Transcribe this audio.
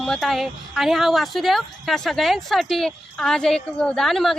मत आहे आणि हा वासुदेव ह्या सगळ्यांसाठी आज एक दान माग.